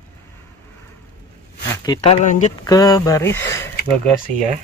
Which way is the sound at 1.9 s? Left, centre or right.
Left.